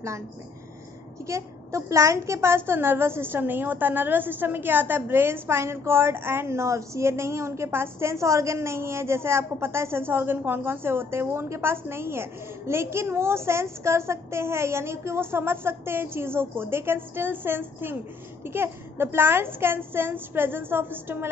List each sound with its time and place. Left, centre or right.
1.2 s a woman's voice: right